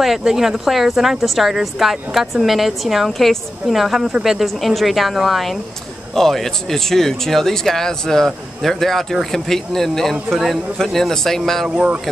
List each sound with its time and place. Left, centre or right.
0.0 s speech: centre
11.7 s speech: centre